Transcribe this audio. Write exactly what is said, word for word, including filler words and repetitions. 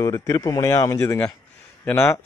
ஒரு திருப்பு முனையாக அமைஞ்சுதுங்க. ஏன்னா